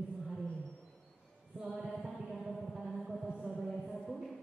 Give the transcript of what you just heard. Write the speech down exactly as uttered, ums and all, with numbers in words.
Hari ini. Selamat datang di kantor Pertanahan Kota Surabaya satu.